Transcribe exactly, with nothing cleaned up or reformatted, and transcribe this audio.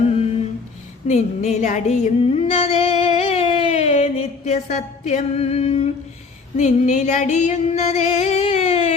നിന്നിലടിയുന്നതേ നിത്യസത്യം, നിന്നിലടിയുന്നതേ.